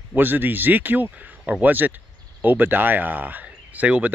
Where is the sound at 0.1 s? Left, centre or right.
Right.